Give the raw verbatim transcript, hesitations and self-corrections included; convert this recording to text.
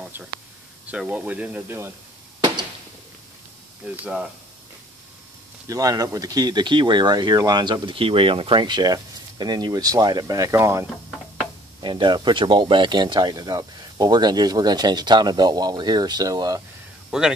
So what we'd end up doing is uh, you line it up with the key, the keyway right here lines up with the keyway on the crankshaft, and then you would slide it back on and uh, put your bolt back in, tighten it up. What we're gonna do is we're gonna change the timing belt while we're here. So uh, we're gonna